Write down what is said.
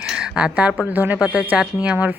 আর তারপরে ধনেপাতার চাটনি আমার।